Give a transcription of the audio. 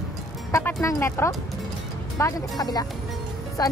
Tapat ng metro? Baka doon sa kabila. So,